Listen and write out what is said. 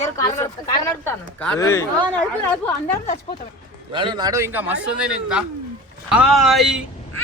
Car నడుపుతాను. నడుపు నడుపు, అందరం చచ్చిపోతాం. నడు నడు, ఇంకా మస్తు ఉంది నీకు. దా. హాయ్.